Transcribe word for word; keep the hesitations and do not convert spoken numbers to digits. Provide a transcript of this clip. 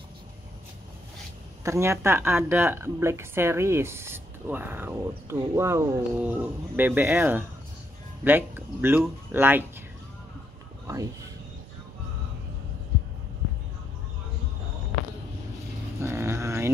Ternyata ada Black Series. Wow, tuh, wow, B B L Black Blue Light. Wah. Nah, ini.